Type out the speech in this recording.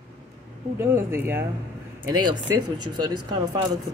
Who does that, y'all? And they obsessed with you. So this karmic father could